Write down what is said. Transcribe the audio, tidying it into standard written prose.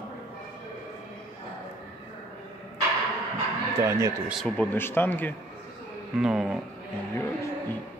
Да, нету свободной штанги, но ее.